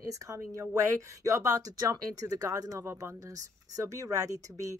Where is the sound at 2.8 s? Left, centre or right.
Right.